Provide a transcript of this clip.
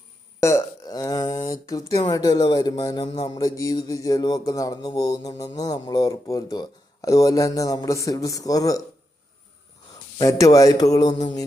കൃത്യമായിട്ടുള്ള വരുമാനം, നമ്മുടെ ജീവിത ചെലവൊക്കെ നടന്നു പോകുന്നുണ്ടെന്ന് നമ്മൾ ഉറപ്പുവരുത്തുക. അതുപോലെ തന്നെ നമ്മുടെ സിബിൽ സ്കോർ, മറ്റ് വായ്പകളൊന്നും.